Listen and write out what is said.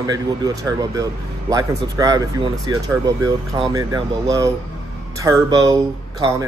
Maybe we'll do a turbo build. Like and subscribe if you want to see a turbo build. Comment down below. Turbo, comment.